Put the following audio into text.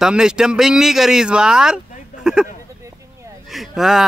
हमने स्टंपिंग नहीं करी इस बार। हाँ।